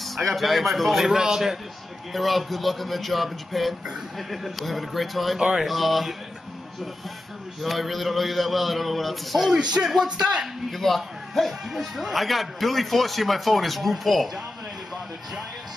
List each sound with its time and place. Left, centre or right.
0.0 s a man's voice: centre
1.1 s a man's voice: centre
2.1 s a man's voice: centre
5.4 s a man's voice: centre
5.7 s a man's voice: centre
7.6 s a man's voice: centre
9.5 s speech: right
10.7 s a man's voice: centre